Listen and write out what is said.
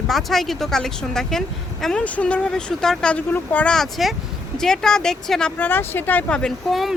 বাছাইকৃত collection দেখেন, এমন সুন্দরভাবে সুতার কাজগুলো করা আছে, যেটা দেখছেন আপনারা সেটাই পাবেন। কম।